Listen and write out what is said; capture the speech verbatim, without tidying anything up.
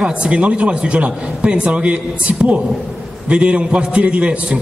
Ragazzi che non li trovate sui giornali pensano che si può vedere un quartiere diverso in